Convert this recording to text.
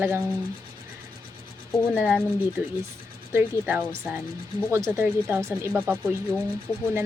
Talagang puhunan namin dito is 30,000. Bukod sa 30,000, iba pa po yung puhunan.